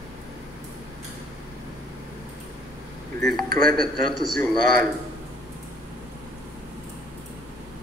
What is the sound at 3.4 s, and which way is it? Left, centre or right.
Speech, right.